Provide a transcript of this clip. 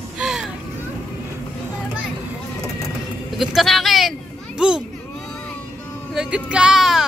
Lagot ka sa akin! Boom! Lagot ka!